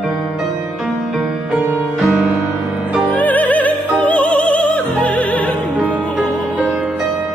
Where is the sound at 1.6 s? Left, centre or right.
Right.